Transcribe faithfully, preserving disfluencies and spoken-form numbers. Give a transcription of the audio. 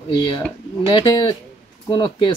নেটে কোনো কেস।